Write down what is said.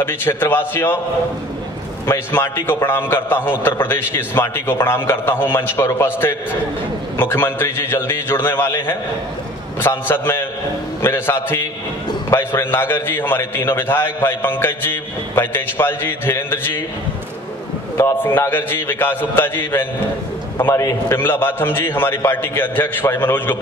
सभी क्षेत्रवासियों, मैं इस माटी को प्रणाम करता हूं, उत्तर प्रदेश की इस माटी को प्रणाम करता हूं। मंच पर उपस्थित मुख्यमंत्री जी जल्दी जुड़ने वाले हैं। सांसद में मेरे साथी भाई सुरेंद्र नागर जी, हमारे तीनों विधायक भाई पंकज जी, भाई तेजपाल जी, धीरेन्द्र जी, नवाब सिंह नागर जी, विकास गुप्ता जी, बहन हमारी बिमला बाथम जी, हमारी पार्टी के अध्यक्ष भाई मनोज गुप्ता।